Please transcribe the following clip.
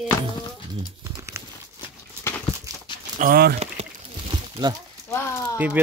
और ल।